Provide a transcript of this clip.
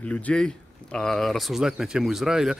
людей, рассуждать на тему Израиля.